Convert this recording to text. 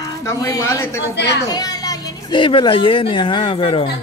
Estamos iguales, te comprendo. Sí, pero la Jenny, ajá, pero...